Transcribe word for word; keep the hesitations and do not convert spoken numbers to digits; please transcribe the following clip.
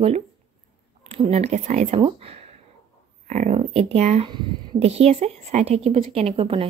গ'লোঁ, আপোনালোকে চাই যাব। আৰু এতিয়া দেখি আছে, চাই থাকিব যে কেনেকৈ বনাইছোঁ।